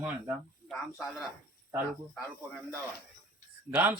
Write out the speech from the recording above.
ગામ? ગામ સાદરા. તાલુકો? તાલુકો અમદાવાદ. ગામ.